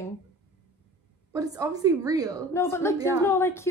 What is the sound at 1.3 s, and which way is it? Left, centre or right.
A woman's voice, centre.